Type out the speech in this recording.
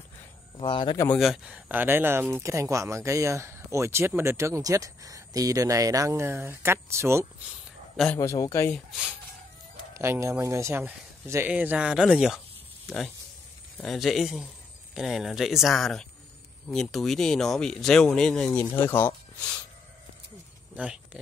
Và tất cả mọi người, ở đây là cái thành quả mà cây ổi chiết mà đợt trước mình chiết thì đợt này đang cắt xuống. Đây một số cây cành mọi người xem này, rễ ra rất là nhiều. Đây, rễ cái này là rễ ra rồi. Nhìn túi thì nó bị rêu nên là nhìn hơi khó. Đây.